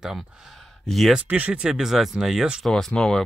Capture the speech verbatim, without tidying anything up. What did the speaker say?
Там yes, пишите обязательно yes, что у вас новая.